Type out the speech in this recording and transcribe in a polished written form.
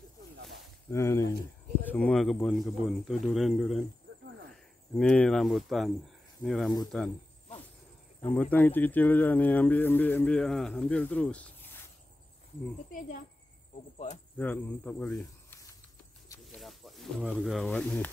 Nah, ini semua kebun-kebun, tuh duren-duren. Ini rambutan, ini rambutan. Rambutan kecil-kecil aja nih, ambil, ambil, ambil, ambil terus. Putih aja. Oh, kupak, eh. Lihat, mantap kali. Luar gawat nih.